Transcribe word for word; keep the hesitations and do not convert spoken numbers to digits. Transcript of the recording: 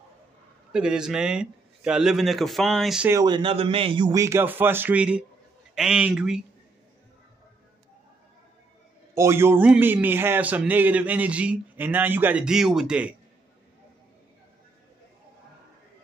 Look at this, man. Gotta live in a confined cell with another man. You wake up frustrated, angry. Or your roommate may have some negative energy, and now you gotta deal with that.